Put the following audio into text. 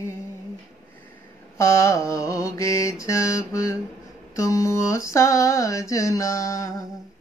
आओगे जब तुम ओ साजना।